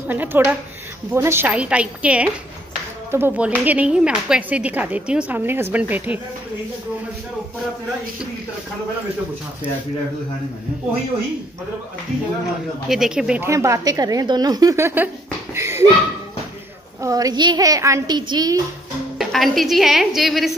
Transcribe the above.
है ना थोड़ा वो ना शाई टाइप के हैं, तो वो बोलेंगे नहीं, मैं आपको ऐसे ही दिखा देती हूँ। सामने हस्बैंड बैठे। ये देखिए बैठे हैं, बातें कर रहे हैं दोनों। और ये है आंटी जी, आंटी जी हैं जो मेरे।